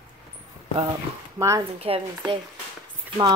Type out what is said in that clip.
Well, mine's and Kevin's, they small.